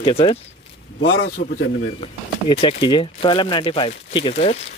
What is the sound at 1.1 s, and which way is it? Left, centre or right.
Speech, left.